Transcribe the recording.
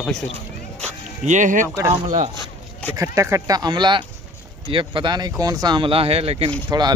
ये है आंवला, ये खट्टा खट्टा आंवला, ये पता नहीं कौन सा आंवला है, लेकिन थोड़ा।